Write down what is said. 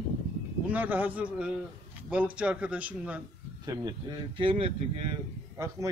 Bunlar da hazır balıkçı arkadaşımdan temin ettik. Temin ettik. Aklıma